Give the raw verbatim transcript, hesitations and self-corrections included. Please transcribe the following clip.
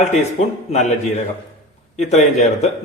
Teaspoon നല്ല ജീരകം. ഇത്രയും ചേർത്ത്.